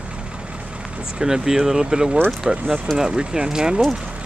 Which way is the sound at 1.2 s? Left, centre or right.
Centre.